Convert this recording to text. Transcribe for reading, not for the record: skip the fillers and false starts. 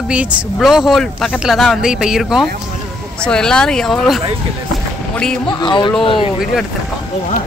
Beach flow whole பக்கத்தில் தான் வந்து இப்போ இருக்கோம். ஸோ எல்லோரும் எவ்வளோ முடியுமோ அவ்வளோ வீடியோ எடுத்திருக்கோம்.